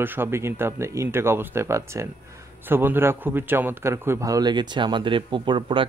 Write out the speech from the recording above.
সবই কিন্তু আপনি ইনটেক অবস্থায় পাচ্ছেন। সো বন্ধুরা, খুবই চমৎকার, খুবই ভালো লেগেছে আমাদের এই প্রোডাক্ট।